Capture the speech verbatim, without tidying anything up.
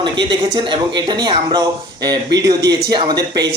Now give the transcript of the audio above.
অনেকেই দেখেছেন এবং এটা নিয়ে আমরাও ভিডিও দিয়েছি আমাদের পেজ।